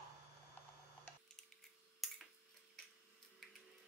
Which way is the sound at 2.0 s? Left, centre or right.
Centre.